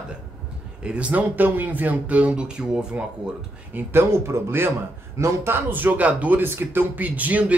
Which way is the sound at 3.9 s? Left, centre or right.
Right.